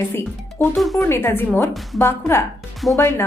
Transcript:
Kotulpur Netaji মোড়, Bankura. Mobile.